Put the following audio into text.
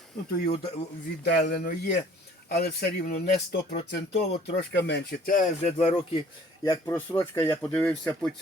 Ну, то і віддалено є, але все рівно не 100%, трошки менше. Це вже 2 роки як просрочка, я подивився по.